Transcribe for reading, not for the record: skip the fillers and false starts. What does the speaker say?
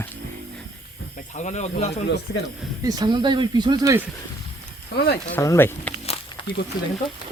ভাই, সালমানের অদ্ভুত আচরণ করছে কেন? এই সালমান ভাই ওই পিছনে চলে গেছে। সালমান ভাই, সালমান ভাই কি করছে দেখেন তো।